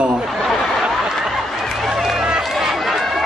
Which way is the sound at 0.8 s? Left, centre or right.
Centre.